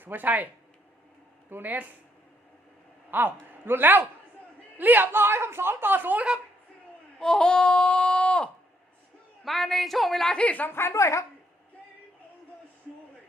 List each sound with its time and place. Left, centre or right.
0.0 s speech: right
1.5 s speech: right
3.1 s a man's voice: right
7.2 s speech: centre
9.4 s a woman's voice: centre
10.3 s a woman's voice: left
10.7 s a woman's voice: left